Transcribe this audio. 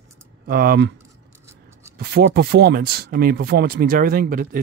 Before performance, I mean, performance means everything, but